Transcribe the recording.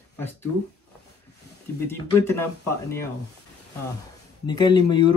Lepas tu tiba-tiba ternampak ni tau. Ha, ni kan 5 euro.